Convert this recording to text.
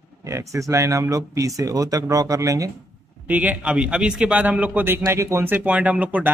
ये axis line हम लोग P से O तक ड्रॉ कर लेंगे, ठीक है। अभी इसके बाद हम लोग को देखना है कि कौन से पॉइंट हम लोग को।